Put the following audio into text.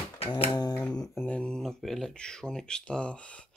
And then another bit of electronic stuff.